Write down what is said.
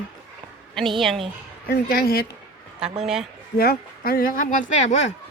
อันนี้อิหยังนี่ อันนี้แกงเห็ด ตักเบิ่งแหน่ เดี๋ยวอันนี้ทำความแซ่บเว้ย